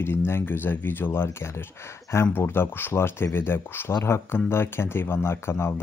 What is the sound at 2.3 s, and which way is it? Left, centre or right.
Speech, left.